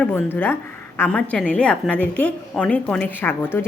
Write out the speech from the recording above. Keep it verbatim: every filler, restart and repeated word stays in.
বন্ধুরা, আমার চ্যানেলে আপনাদেরকে অনেক অনেক স্বাগত।